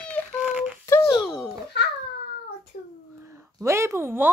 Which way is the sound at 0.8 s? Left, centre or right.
Left.